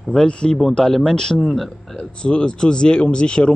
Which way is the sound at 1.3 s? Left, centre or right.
Centre.